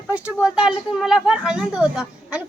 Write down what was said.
स्पष्ट बोलता आलं तर मला फार आनंद होता आणि.